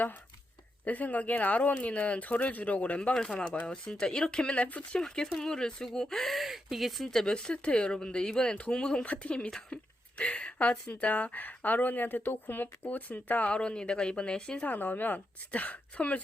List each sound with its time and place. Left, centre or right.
0.9 s speech: left
3.2 s speech: centre
4.9 s speech: centre
6.3 s speech: centre; by 13.6 s left
13.6 s speech: centre
14.6 s speech: left